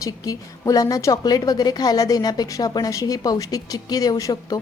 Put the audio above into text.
चिक्की. मुलांना चॉकलेट वगैरे खायला देण्यापेक्षा आपण अशी ही पौष्टिक चिक्की देऊ शकतो.